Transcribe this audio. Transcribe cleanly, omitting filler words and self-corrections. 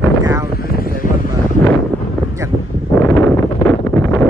Cao nó sẽ qua bờ chân.